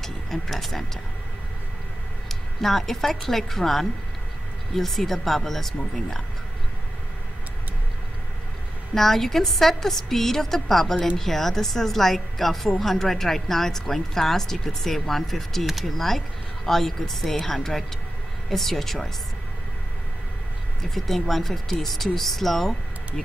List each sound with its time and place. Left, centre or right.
0.0 s speech: centre
2.2 s a woman's voice: centre
8.9 s a woman's voice: centre
18.5 s speech: centre
20.9 s speech: centre